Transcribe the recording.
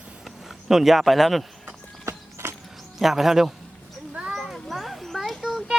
นู่นย่าไปแล้วนู่น ย่าไปแล้วเร็ว บ้าบ้าบ้าตูแก.